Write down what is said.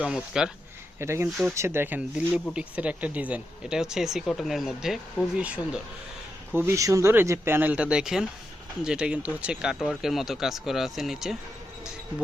চমৎকার। এটা কিন্তু হচ্ছে দেখেন দিল্লি বুটিক্সের একটা ডিজাইন। এটা হচ্ছে এসি কটনের মধ্যে, খুবই সুন্দর, খুবই সুন্দর। এই যে প্যানেলটা দেখেন, যেটা কিন্তু হচ্ছে কাটওয়ার্কের মতো কাজ করা আছে নিচে।